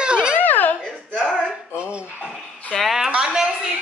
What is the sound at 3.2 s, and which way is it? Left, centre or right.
Speech, centre.